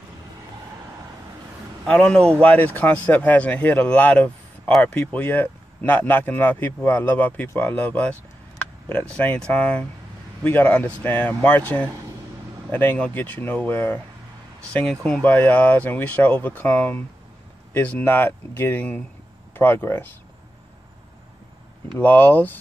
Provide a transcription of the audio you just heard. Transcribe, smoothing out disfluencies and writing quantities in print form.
I don't know why this concept hasn't hit a lot of our people yet. Not knocking our people. I love our people. I love us. But at the same time, we got to understand marching, that ain't going to get you nowhere. Singing Kumbayas and We Shall Overcome is not getting progress. Laws.